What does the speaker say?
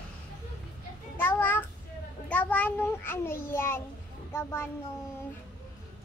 Gawa nung ano yan. Gawa nung.